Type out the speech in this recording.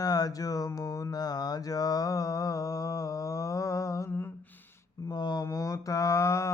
Jamuna জল। মমতা।